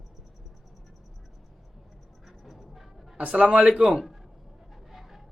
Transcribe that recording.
আসসালামু আলাইকুম।